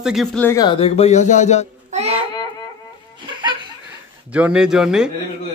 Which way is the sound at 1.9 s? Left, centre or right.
Right.